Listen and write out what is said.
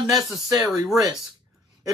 Unnecessary risk.